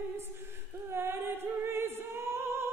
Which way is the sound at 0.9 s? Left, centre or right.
Right.